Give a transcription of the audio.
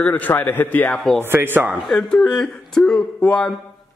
We're going to try to hit the apple face on. In 3, 2, 1.